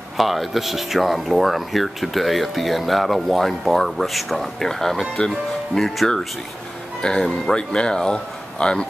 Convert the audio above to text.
Hi, this is John Lohr. I'm here today at the Annata Wine Bar Restaurant in Hammonton, New Jersey. And right now, I'm